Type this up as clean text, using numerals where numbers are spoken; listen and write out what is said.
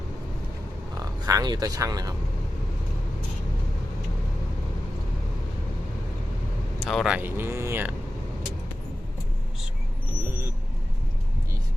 ค้างอยู่แต่ช่างนะครับ เท่าไหร่เนี่ย